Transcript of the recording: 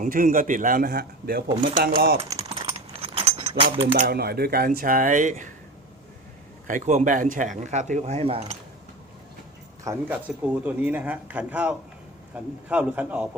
องชึ่งก็ติดแล้วนะฮะ เดี๋ยวผมมาตั้งรอบ เดิมเบาหน่อยด้วยการใช้ ไขควงแบนแฉกนะครับ ที่เขาให้มา ขันกับสกรูตัวนี้นะฮะ ขันเข้า ขันเข้าหรือขันออก